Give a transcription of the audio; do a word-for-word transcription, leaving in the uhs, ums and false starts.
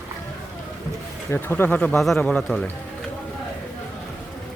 এটা ছোটোখাটো বাজারে বলা চলে।